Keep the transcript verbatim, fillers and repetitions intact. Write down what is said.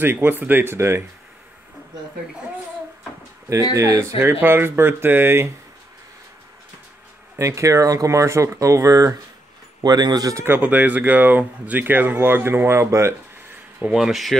Zeke, what's the date today? The thirty-first. It is Harry Potter's birthday. And Kara, Uncle Marshall over. Wedding was just a couple days ago. Zeke hasn't vlogged in a while, but we want to show.